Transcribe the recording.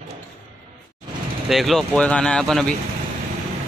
देख लो पोहे खाना है अपन अभी।